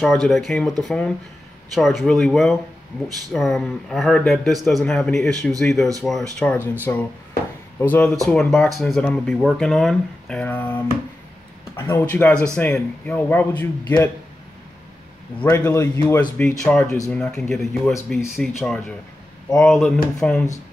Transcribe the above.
Charger that came with the phone charged really well. I heard that this doesn't have any issues either as far as charging. So those are the two unboxings that I'm gonna be working on. And I know what you guys are saying. Yo, why would you get regular USB chargers when I can get a USB-C charger? All the new phones.